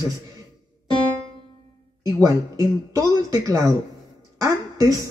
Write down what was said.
Igual, en todo el teclado, antes.